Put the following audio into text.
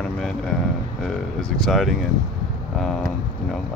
Tournament is exciting, and you know,